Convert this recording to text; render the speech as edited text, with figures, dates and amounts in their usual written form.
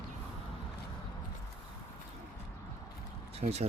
잘.